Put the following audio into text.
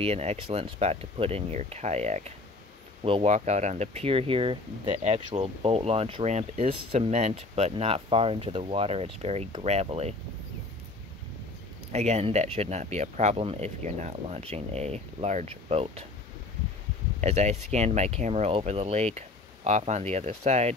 Be an excellent spot to put in your kayak. We'll walk out on the pier here. The actual boat launch ramp is cement, but not far into the water. It's very gravelly. Again, that should not be a problem if you're not launching a large boat. As I scanned my camera over the lake, off on the other side,